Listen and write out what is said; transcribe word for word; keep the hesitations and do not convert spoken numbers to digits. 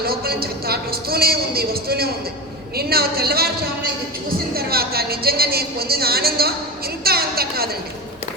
లోపల నుంచి థాట్ వస్తూనే ఉంది, వస్తూనే ఉంది. నిన్న తెల్లవారుజామున ఇది చూసిన తర్వాత నిజంగా నేను పొందిన ఆనందం ఇంత అంత కాదండి.